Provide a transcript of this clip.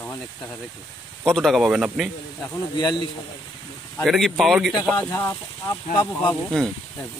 অনেক টাকা রেখে। কত টাকা পাবেন আপনি? এখনো 42,000। এটা কি পাওয়ার টাকা যা পাবো।